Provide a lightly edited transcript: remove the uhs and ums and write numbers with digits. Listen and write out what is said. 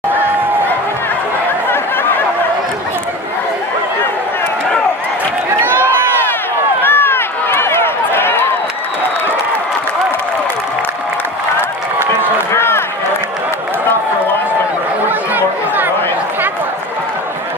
Mitch Rivera on the carry. Stop for a loss by number 42, Marcus Bryant.